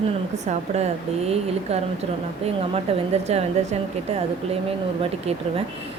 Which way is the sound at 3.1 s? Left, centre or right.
Right.